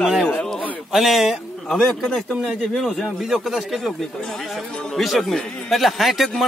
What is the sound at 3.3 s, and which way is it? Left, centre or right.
Speech, centre.